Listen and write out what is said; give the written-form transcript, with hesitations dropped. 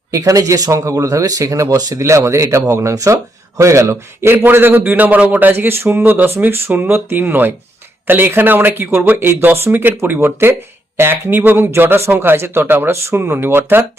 এখানে যে সংখ্যাগুলো থাকবে সেখানে বসিয়ে দিলে আমাদের এটা ভগ্নাংশ হয়ে গেল। এরপরে দেখো 2 নম্বর অঙ্কটা আছে কি 0.039। তাহলে এখানে আমরা কি করব, এই দশমিকের পরিবর্তে 1 নিব এবং যটা সংখ্যা আছে তটা আমরা শূন্য নিব, অর্থাৎ।